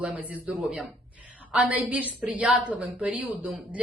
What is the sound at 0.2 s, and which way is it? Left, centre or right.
Speech, right.